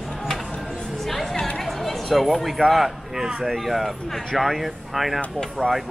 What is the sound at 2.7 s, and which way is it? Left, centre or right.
Speech, centre.